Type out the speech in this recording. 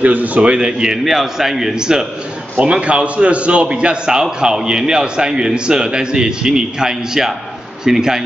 就是所谓的颜料三原色。我们考试的时候比较少考颜料三原色，但是也请你看一下，请你看。